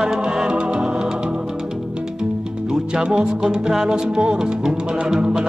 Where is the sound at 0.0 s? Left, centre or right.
Centre.